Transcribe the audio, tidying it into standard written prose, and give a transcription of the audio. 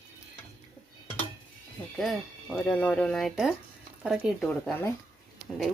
നമുക്ക് ഓരോന്നോരോന്നായിട്ട് പറക്കിയിട്ട് കൊടുക്കാമേ.